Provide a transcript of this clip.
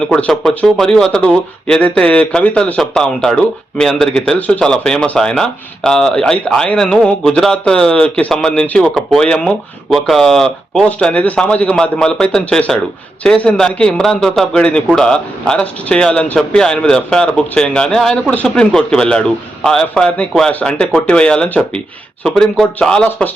కూడా చెప్పొచ్చు. మరియు అతడు ఏదైతే కవితలు చెప్తా ఉంటాడు, మీ అందరికీ తెలుసు, చాలా ఫేమస్ ఆయన. అయితే ఆయనను గుజరాత్ కి సంబంధించి ఒక పోయము, ఒక పోస్ట్ అనేది సామాజిక మాధ్యమాలపై తను చేశాడు. చేసిన దానికి ఇమ్రాన్ ప్రతాప్ గడిని కూడా అరెస్ట్ చేయాలని చెప్పి ఆయన మీద ఎఫ్ఐఆర్ బుక్ చేయంగానే ఆయన కూడా సుప్రీంకోర్టుకి వెళ్ళాడు. ఆ ఎఫ్ఐఆర్ని క్వాష్ అంటే కొట్టివేయాలని చెప్పి సుప్రీంకోర్టు చాలా స్పష్టంగా.